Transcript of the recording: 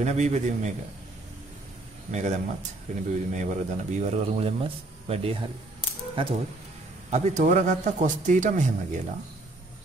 ඍණ b බෙදීම මේක දැම්මත් ඍණ b බෙදීම a වර්ග ධන b වර්ග වර්ගමූල දැම්මත් වැඩේ හරි. නැතොත් අපි තෝරගත්ත cos θ මෙහෙම කියලා.